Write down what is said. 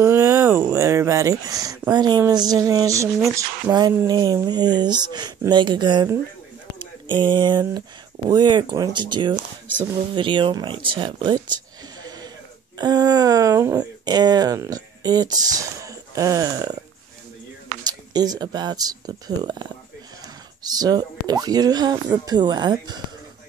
Hello, everybody. My name is Denise Mitch. My name is Megagun, and we're going to do some little video on my tablet. And it is about the Pooh app. So if you do have the Pooh app,